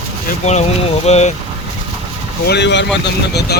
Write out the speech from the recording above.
એ પણ હું હવે થોડી વારમાં તમને બતાવીશ.